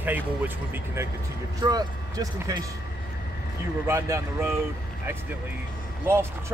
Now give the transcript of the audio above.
Cable which would be connected to your truck, just in case you were riding down the road, accidentally lost the